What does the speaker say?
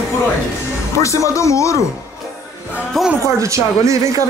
Por onde? Por cima do muro. Vamos no quarto do Thiago ali? Vem cá.